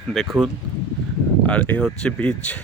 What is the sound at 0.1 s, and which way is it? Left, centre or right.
Speech, centre.